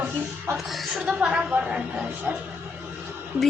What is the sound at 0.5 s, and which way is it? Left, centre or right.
A woman's voice, centre.